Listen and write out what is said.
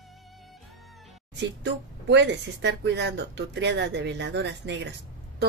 Si tú puedes estar cuidando tu tríada de veladoras negras.